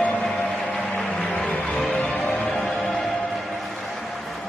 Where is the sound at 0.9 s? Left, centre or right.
Centre.